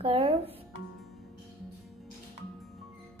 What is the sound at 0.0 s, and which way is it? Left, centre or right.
Speech, right.